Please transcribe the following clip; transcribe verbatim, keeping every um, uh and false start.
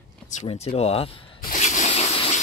Let's rinse it off.